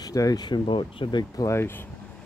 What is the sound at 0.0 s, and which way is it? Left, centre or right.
Speech, left.